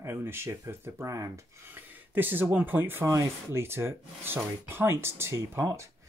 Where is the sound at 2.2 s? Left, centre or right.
Right.